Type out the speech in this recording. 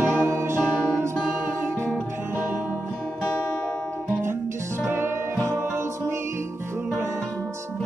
Illusion's my companion, and despair holds me for ransom.